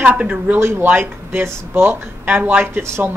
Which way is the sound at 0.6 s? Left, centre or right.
Right.